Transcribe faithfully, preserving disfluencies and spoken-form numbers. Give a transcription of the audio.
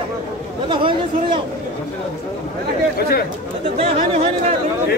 দাদা হয়ে গেছে, সরে যাও। হয়নি হয়নি।